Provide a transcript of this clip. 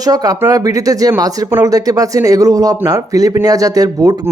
দর্শক, আপনারা ভিডিওতে যে মাছের পোনাগুলো দেখতে পাচ্ছেন এগুলো হলো আপনার ফিলিপিনিয়া জাতের বুট।